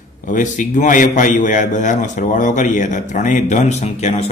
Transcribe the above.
હવે sigma FI હોય, આ બધાનો સરવાળો કરીએ તો ત્રણેય ધન સંખ્યાનો.